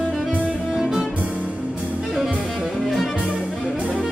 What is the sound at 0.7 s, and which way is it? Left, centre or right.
Music, centre.